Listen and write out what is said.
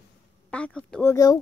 Back of the Oreo.